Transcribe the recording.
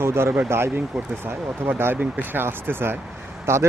Saudi আরবে diving করতে চায় অথবা ডাইভিং পেশায় আসতে চায়, তাদের।